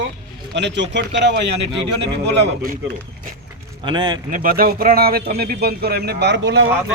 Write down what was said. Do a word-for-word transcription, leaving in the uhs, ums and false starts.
અને ચોખવટ કરાવો અહીંયા અને ટીડીઓને બી બોલાવો. બંધ કરો. અને ને બધા ઉપરાણા આવે, તમે બી બંધ કરો, એમને બહાર બોલાવો.